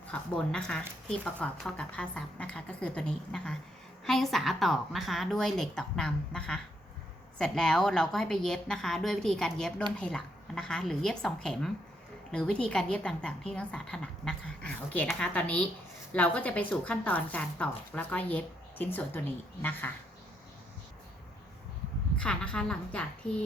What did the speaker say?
ขอบบนนะคะ ที่ประกอบเข้ากับผ้าซับนะคะ ก็คือตัวนี้นะคะ ให้นักศึกษาตอกนะคะ ด้วยเหล็กตอกนำนะคะ เสร็จแล้วเราก็ให้ไปเย็บนะคะ ด้วยวิธีการเย็บด้นไทยหลักนะคะ หรือเย็บสองเข็ม หรือวิธีการเย็บต่างๆ ที่นักศึกษาถนัดนะคะโอเคนะคะ ตอนนี้เราก็จะไปสู่ขั้นตอนการตอกแล้วก็เย็บชิ้นส่วนตัวนี้นะคะ ค่ะนะคะหลังจากที่